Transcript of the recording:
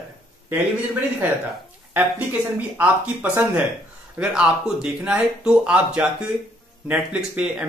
Television पे नहीं दिखाया जाता। एप्लीकेशन भी आपकी पसंद है, अगर आपको देखना है तो आप जाके नेटफ्लिक्स पे,